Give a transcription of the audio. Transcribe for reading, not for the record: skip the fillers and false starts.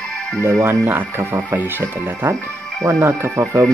ለዋና አከፋፋይ ይሸጥለታል። ዋና አከፋፋዩ።